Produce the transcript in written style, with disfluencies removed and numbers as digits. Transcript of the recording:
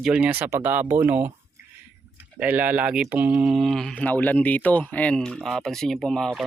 Niya sa pag-aabono dahil lagi pong naulan dito. Ayan, mapapansin niyo po mga.